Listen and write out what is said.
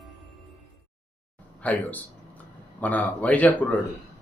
Hi viewers, మన వైజాగ్ కుర్రాడు.